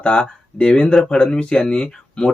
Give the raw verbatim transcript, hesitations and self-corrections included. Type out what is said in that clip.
आता देवेंद्र फडणवीस यांनी.